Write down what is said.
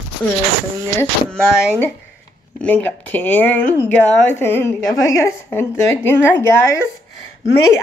This mine makeup team, guys, and guys, and guys. Me.